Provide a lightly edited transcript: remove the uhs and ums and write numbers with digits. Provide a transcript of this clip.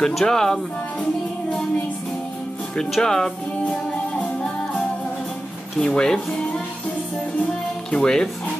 Good job. Good job. Can you wave? Can you wave?